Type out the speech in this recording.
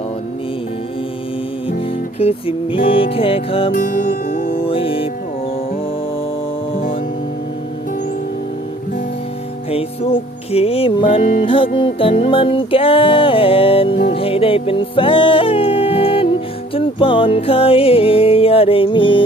อนนี้ คือสิมีแค่คำอวยพร ให้สุขีมันฮักกันมันแก่น ให้ได้เป็นแฟน จนป้อนไข่ อย่าได้มี